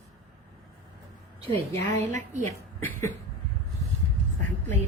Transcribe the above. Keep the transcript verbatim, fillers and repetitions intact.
ช่วยยายละเอียด สารเปล